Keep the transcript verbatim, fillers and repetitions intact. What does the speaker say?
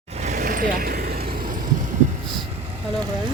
Okay, hello friends.